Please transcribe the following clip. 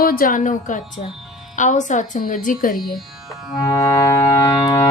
जानो काचा। आओ साध संगत जी करिए।